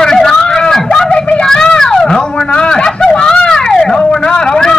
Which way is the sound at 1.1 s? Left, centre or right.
Left.